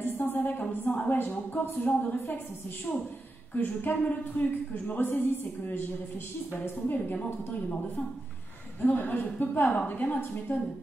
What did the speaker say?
Distance avec en me disant ah ouais, j'ai encore ce genre de réflexe, c'est chaud, que je calme le truc, que je me ressaisisse et que j'y réfléchisse, bah laisse tomber, le gamin entre temps il est mort de faim. Non, mais moi je peux pas avoir de gamin, tu m'étonnes.